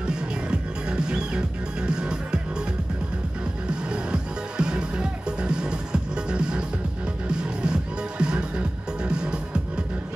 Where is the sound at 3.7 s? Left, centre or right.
Centre.